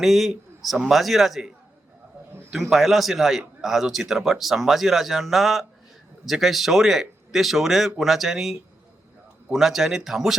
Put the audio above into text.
आणि संभाजीराजे, तुम्ही पाहिला असेल हा जो चित्रपट, संभाजीराजांना जे काही शौर्य आहे ते शौर्य कुणाच्यानी थांबू.